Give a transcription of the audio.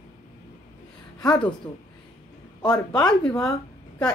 हाँ दोस्तों, और बाल विवाह का